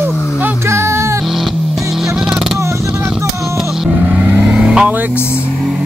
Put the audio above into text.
Oké! Idziemy na to, idziemy na to! Alex.